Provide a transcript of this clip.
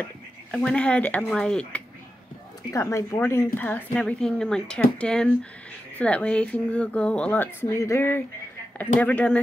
I went ahead and like got my boarding pass and everything and like checked in, so that way things will go a lot smoother. I've never done this.